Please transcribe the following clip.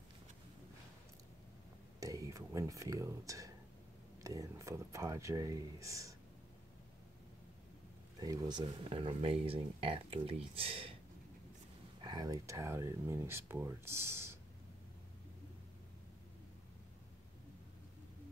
Dave Winfield, then for the Padres. Dave was an amazing athlete, highly touted in many sports.